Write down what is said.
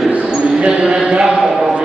In the Head Men's Basketball program.